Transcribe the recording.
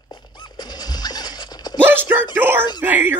Mr. Darth Vader!